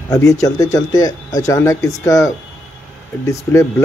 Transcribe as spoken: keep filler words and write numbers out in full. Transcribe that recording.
अब ये चलते चलते अचानक इसका डिस्प्ले ब्लर।